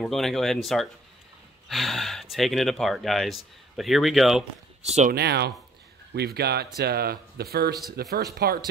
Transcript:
We're going to go ahead and start taking it apart, guys. But here we go. So now we've got the first part to